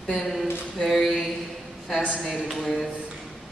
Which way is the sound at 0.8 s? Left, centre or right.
Centre.